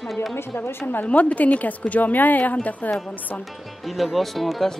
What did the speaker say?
می‌شه دربارشان معلومات بتینی که از کجا میایه یا هم در خود افغانستان؟ این لباس ما کس.